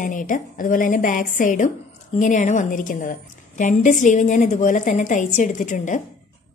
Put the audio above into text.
അതുപോലെ തന്നെ ബാക്ക് സൈഡും ഇങ്ങനെയാണ് വന്നിരിക്കുന്നത്. രണ്ട് സ്ലീവ് ഞാൻ ഇതുപോലെ തന്നെ തയ്ച്ചെടുത്തിട്ടുണ്ട്.